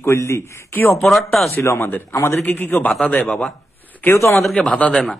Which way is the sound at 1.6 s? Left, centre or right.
Left.